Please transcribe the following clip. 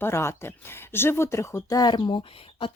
Живу триходерму,